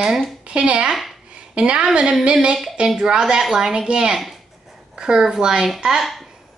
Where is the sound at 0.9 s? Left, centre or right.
Centre.